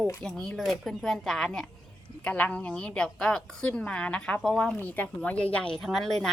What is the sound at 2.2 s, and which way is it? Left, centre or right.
A woman's voice, centre.